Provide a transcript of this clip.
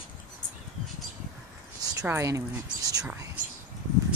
Just try anyway. Just try.